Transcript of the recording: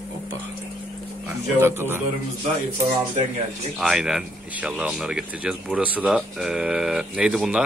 Hoppa. Cüce vatozlarımız da İrfan abiden gelecek. Aynen. İnşallah onları getireceğiz. Burası da neydi bunlar?